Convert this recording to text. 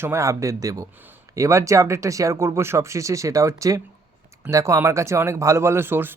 সময় আপডেট দেবো। এবার যে আপডেটটা শেয়ার করবো সবশেষে সেটা হচ্ছে, দেখো আমার কাছে অনেক ভালো ভালো সোর্স।